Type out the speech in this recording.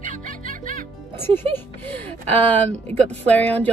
Got the Flareon.